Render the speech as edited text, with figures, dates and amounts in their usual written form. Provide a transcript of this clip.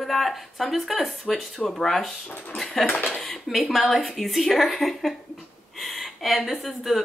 That. So I'm just gonna switch to a brush, make my life easier. And this is the